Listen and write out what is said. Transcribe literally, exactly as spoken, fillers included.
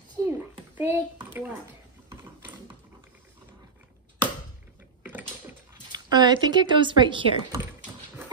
Big one. I think it goes right here.